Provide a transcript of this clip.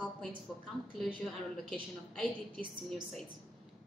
Point for camp closure and relocation of IDPs to new sites.